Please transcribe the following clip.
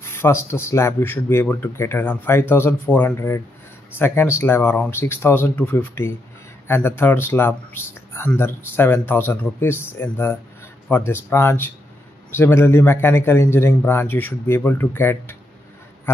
First slab you should be able to get around 5,400, second slab around 6,250, and the third slab under 7,000 rupees for this branch. Similarly, mechanical engineering branch, you should be able to get